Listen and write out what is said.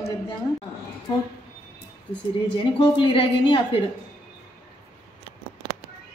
कर दिया मैं। किसी रह जाए नहीं, खोखली रह गई नहीं या फिर।